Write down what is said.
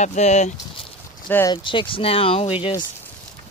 Have the chicks now. We just